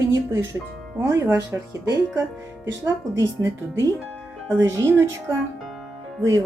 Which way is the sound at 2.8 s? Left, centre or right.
Right.